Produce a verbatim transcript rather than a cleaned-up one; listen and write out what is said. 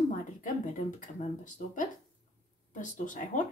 አድርገን በደንብ ቅመም በዝቶበት፣ በዝቶ ሳይሆን።